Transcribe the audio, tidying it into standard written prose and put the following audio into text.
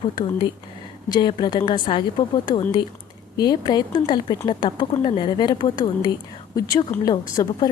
ఉంది. జయప్రదంగా సాగిపోతూ ఉంది. ఏ ప్రయత్నం తలపెట్టినా తప్పకుండా నెరవేరబోతూ ఉంది. ఉద్యోగంలో శుభ.